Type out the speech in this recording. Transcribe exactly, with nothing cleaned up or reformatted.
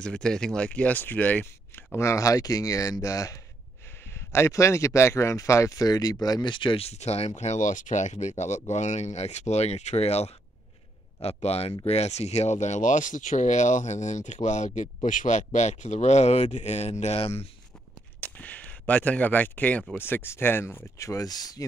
If it's anything like yesterday, I went out hiking and uh, I planned to get back around five thirty, but I misjudged the time, kind of lost track of it, got going exploring a trail up on Grassy Hill. Then I lost the trail, and then it took a while to get bushwhacked back to the road, and um, by the time I got back to camp, it was six ten, which was, you